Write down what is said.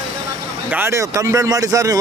ಗಾಡಿ ಕಂಪ್ಲೇಂಟ್ ಮಾಡಿ ಸರ್ ನೀವು.